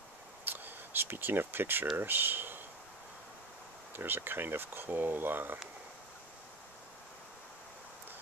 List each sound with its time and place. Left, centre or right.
0.5 s a sound: right
2.0 s speech: right
3.9 s speech: right